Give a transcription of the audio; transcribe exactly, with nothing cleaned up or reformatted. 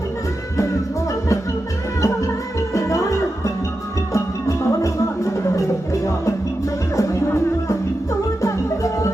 ไม่ชอบ ไม่น้อย บอกว่าไม่ชอบ ไม่ชอบ ไม่เอา ตัว